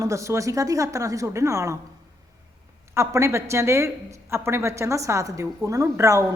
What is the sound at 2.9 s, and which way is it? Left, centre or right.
A woman's voice, right.